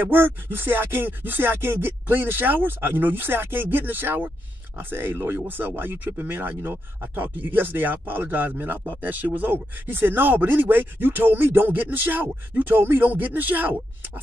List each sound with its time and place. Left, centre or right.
0.0 s speech: right